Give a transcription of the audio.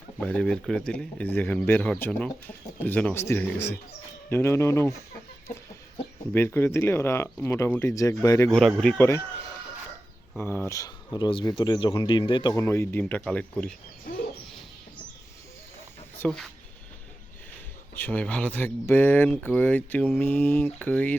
বাইরে বের করে দিলে এই যে দেখেন বের হওয়ার জন্য দুজন অস্থির হয়ে গেছে। No no no no, বের করে দিলে ওরা মোটামুটি জ্যাক বাইরে ঘোরাঘুরি করে, আর রোজ ভিতরে যখন ডিম দেয় তখন ওই ডিমটা কালেক্ট করি। সো সবাই ভালো থাকবেন। কই তুমি কই?